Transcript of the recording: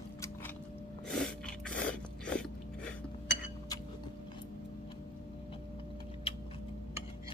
(no speech)